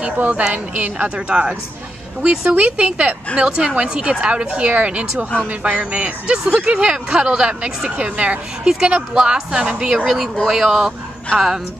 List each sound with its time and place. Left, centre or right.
0.0 s a woman's voice: right
10.0 s speech: centre